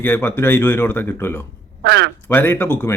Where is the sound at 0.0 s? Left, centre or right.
Left.